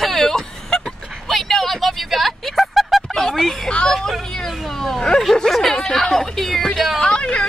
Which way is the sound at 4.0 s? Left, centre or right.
Centre.